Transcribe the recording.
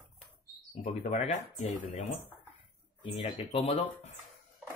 Un poquito para acá y ahí tendríamos. Y mira qué cómodo.